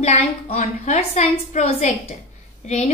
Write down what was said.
Blank on her science project. Renu.